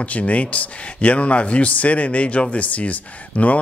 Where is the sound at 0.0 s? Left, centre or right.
Left.